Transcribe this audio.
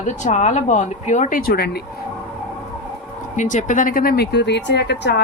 చాలా బాగుంది. ప్యూరిటీ చూడండి. నేను చెప్పేదానికన్నా మీకు రీచ్ అయ్యాక చాలా.